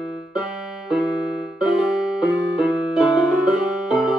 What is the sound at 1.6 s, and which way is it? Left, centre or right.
Music, centre.